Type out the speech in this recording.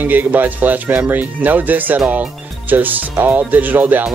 Gigabytes flash memory, no disc at all, just all digital download.